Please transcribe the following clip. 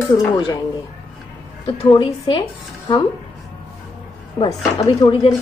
शुरू हो जाएंगे। तो थोड़ी से हम बस अभी थोड़ी देर।